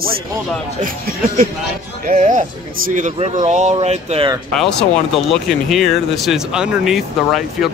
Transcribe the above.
Wait, hold on. This is nice. Yeah. You can see the river all right there. I also wanted to look in here. This is underneath the right field.